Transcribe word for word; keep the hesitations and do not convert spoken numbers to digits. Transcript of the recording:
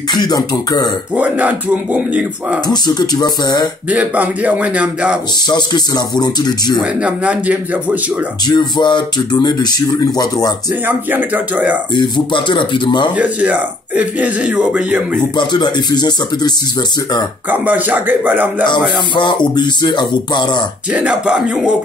Écris dans ton cœur. Fo na n tʋʋm bũmb ning fãa. Tout ce que tu vas faire, Bɩ bãng tɩ yaa Wẽnnaam daabo. Sache que c'est la volonté de Dieu. Wẽnnaam na n demsa fo sora. Dieu va te donner de suivre une voie droite. Tɩ yãmb kẽng tao-tao yaa. Et vous partez rapidement. Ges yaa Efẽes yoob n yembre. Vous partez dans Éphésiens chapitre six, verset un. Kamba sak y ba rãmb la ma rãmba. Enfants, obéissez à vos parents. Tɩ na paam yĩn.